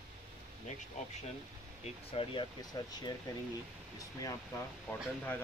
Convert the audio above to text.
Next option एक साड़ी आपके साथ शेयर करेंगे, इसमें आपका कॉटन धागा।